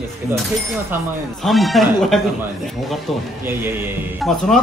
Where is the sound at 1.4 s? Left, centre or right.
Centre.